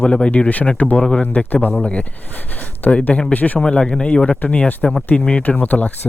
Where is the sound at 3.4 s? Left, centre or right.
Left.